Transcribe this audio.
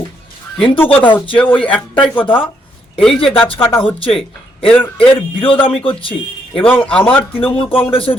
কিন্তু কথা হচ্ছে ওই একটাই কথা, এই যে গাছ কাটা হচ্ছে এর বিরোধ আমি করছি এবং আমার তৃণমূল কংগ্রেসের।